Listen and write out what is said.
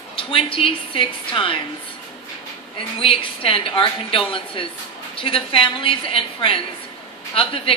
26 times. And we extend our condolences to the families and friends of the victims.